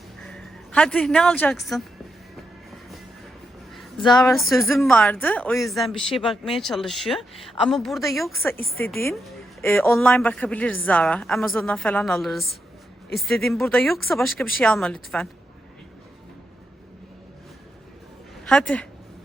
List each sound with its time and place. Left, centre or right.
0.2 s a woman's voice: centre
4.2 s a woman's voice: centre
8.5 s a woman's voice: left
8.8 s a woman's voice: centre
18.4 s a woman's voice: centre